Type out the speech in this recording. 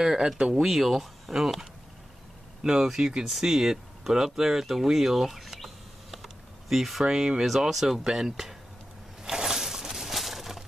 There at the wheel, I don't know if you can see it, but up there at the wheel, the frame is also bent.